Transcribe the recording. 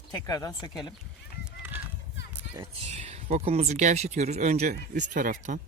Tekrardan sökelim. Evet. Vakumumuzu gevşetiyoruz. Önce üst taraftan.